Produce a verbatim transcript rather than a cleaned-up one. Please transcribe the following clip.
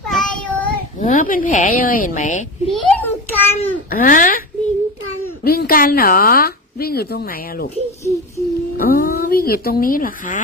ไปเลย เออเป็นแผลเลยเห็นไหม วิ่งกัน ฮะ วิ่งกัน วิ่งกันเหรอ วิ่งอยู่ตรงไหนอะลูก อ๋อวิ่งอยู่ตรงนี้เหรอคะ